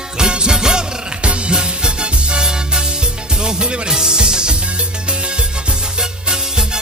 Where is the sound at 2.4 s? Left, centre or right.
Right.